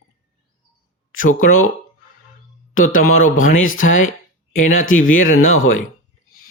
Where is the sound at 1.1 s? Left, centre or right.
Left.